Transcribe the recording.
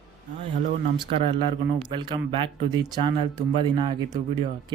Hi, hello, ನಮಸ್ಕಾರ ಎಲ್ಲರಿಗೂ. Welcome back to the channel. ತುಂಬ ದಿನ ಆಗಿತ್ತು ವಿಡಿಯೋ ಹಾಕಿ.